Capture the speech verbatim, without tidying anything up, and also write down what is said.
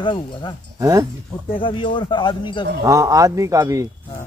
हुआ था हैं? कुत्ते का भी और आदमी का भी। हाँ, आदमी का भी।